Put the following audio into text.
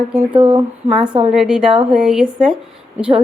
কিন্তু মাছ অলরেডি দেওয়া হয়ে গেছে, ঝোল।